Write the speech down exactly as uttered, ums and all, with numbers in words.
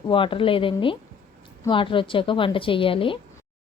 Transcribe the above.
Water లేదండి. Water వచ్చాక వంట చేయాలి.